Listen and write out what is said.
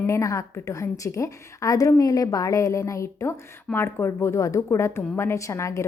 ಎಣ್ಣೆನ ಹಾಕಿಬಿಟ್ಟು ಹಂಚಿಗೆ ಅದ್ರ ಮೇಲೆ ಬಾಳೆ ಎಲೆನ ಇಟ್ಟು ಮಾಡ್ಕೊಳ್ಬೋದು. ಅದು ಕೂಡ ತುಂಬಾ ಚೆನ್ನಾಗಿರುತ್ತೆ.